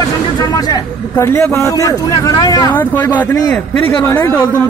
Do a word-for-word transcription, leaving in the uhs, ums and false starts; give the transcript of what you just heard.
संदीप शर्मा से कर लिया बात, तूने खड़ा है। हाँ, कोई बात नहीं है, फिर ही करवाना है टोल तुम।